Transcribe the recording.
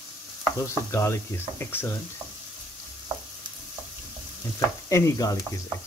Roasted garlic is excellent. In fact, any garlic is excellent.